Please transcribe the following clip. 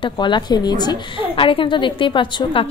কলা খেয়ে নিয়েছি। আর এখানে তো দেখতেই পাচ্ছ।